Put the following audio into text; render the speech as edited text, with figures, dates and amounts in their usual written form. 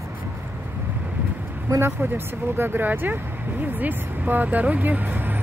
Мы находимся в Волгограде, и здесь по дороге